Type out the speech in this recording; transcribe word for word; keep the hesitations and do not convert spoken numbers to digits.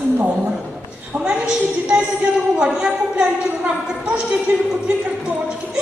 Номер. У мене шість дітей сидять голодні. Я купляю кілограм картошки, я ділю по дві картошки.